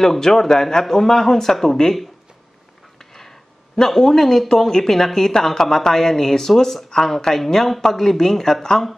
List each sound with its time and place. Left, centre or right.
0.0 s speech: centre
3.0 s a sound: centre
3.7 s speech: centre